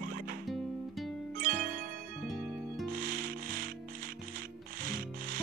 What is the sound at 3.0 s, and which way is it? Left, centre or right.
Rub, right.